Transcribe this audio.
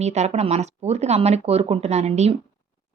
మీ తరపున మనస్ఫూర్తిగా అమ్మని కోరుకుంటున్నానండి.